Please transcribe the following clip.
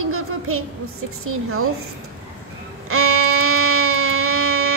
Good for pink with 16 health. And